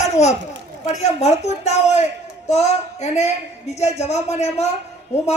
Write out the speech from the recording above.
પણ એ મળતું જ ના હોય તો એને બીજે જવામાં ને એમાં હું.